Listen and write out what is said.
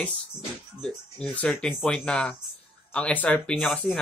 Yung certain point na ang SRP niya kasi.